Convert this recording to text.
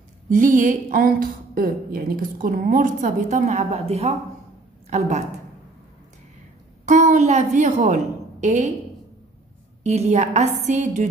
Liées entre eux، يعني كتكون مرتبطة مع بعضها البعض. Quand la virole et il y a assez de.